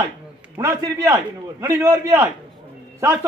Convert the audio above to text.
79 रुपया, 99 रुपया, 700।